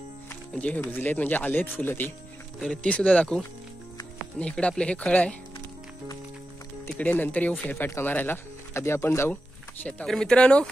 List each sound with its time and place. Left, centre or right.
0.8 s speech: left
2.7 s speech: centre
4.4 s speech: centre
7.0 s speech: left
8.7 s speech: left
10.0 s speech: centre